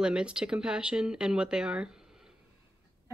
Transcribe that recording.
Limits to compassion and what they are?